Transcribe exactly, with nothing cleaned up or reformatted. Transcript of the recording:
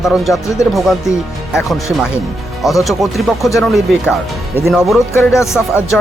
সাধারণ যাত্রীদের ভোগান্তি এখন সীমাহীন, অথচ কর্তৃপক্ষ যেন নির্বিকার। এদিন অবরোধকারীরা সাফ।